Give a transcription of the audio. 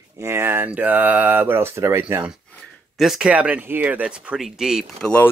And what else did I write down? This cabinet here that's pretty deep below